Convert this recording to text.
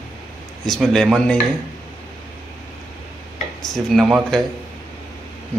इसमें लेमन नहीं है, सिर्फ नमक है।